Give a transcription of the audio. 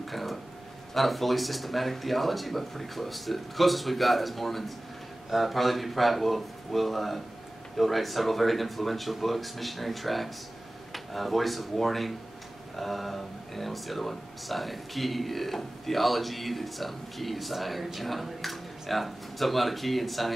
Kind of not a fully systematic theology, but pretty close. The closest we've got as Mormons. Parley P. Pratt will he'll write several very influential books, missionary tracts, Voice of Warning, and what's the other one? Science, key, theology, some key, science, yeah, something about a key and science.